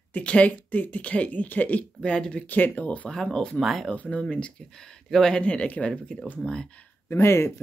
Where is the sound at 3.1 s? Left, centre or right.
Centre.